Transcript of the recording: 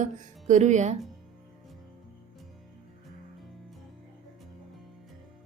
करूया.